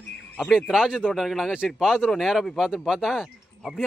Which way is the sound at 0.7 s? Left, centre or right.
Centre.